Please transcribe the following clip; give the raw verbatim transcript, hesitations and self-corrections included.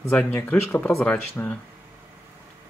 Задняя крышка прозрачная.